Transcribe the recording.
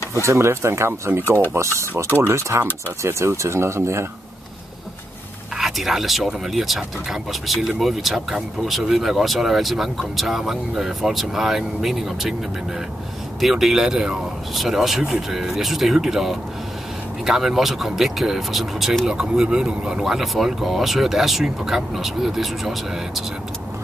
For eksempel efter en kamp som i går, hvor stor lyst har man så til at tage ud til sådan noget som det her? Ah, det er da aldrig sjovt, når man lige har tabt en kamp, og specielt den måde, vi tabte kampen på, så ved man godt, så er der jo altid mange kommentarer, mange folk, som har en mening om tingene, men det er jo en del af det, og så er det også hyggeligt. Jeg synes, det er hyggeligt at en gang imellem også at komme væk fra sådan et hotel og komme ud og møde nogle andre folk, og også høre deres syn på kampen og så videre. Det synes jeg også er interessant.